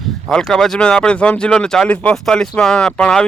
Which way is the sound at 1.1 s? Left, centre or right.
Left.